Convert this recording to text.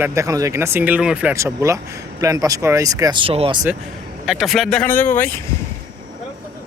Flat দেখানো যায় কিনা। সিঙ্গেল রুমের ফ্ল্যাট সবগুলা, প্ল্যান পাস করা, স্ক্র্যাচ সহ আছে। একটা ফ্ল্যাট দেখানো যাবে ভাই?